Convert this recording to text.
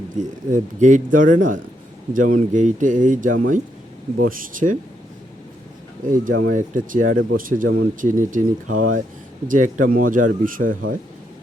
Gate ধরে না, যেমন গেইটে এই জামাই বসছে, এই জামাই একটা চেয়ারে বসে যেমন চিনি টিনি খাওয়ায়, যে একটা মজার বিষয় হয়।